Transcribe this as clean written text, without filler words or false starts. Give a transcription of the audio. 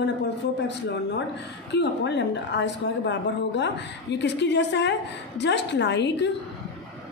1/4 pi epsilon naught q upon lambda r square के बराबर होगा। ये किसकी जैसा है? Just like.